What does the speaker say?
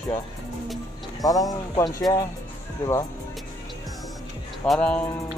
Siya. Parang kwan siya, di ba? Parang